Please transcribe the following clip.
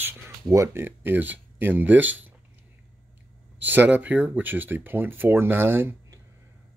What is in this setup here, which is the 0.49.